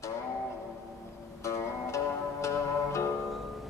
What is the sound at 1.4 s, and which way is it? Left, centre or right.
Music, left.